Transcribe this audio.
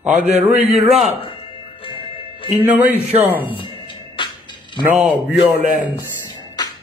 Of the Reggae Rap Innovation, no violence.